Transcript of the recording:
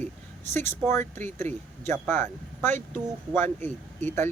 6433, Japan. 5218, Italy.